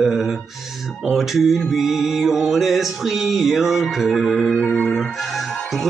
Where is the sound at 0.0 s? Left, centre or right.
Centre.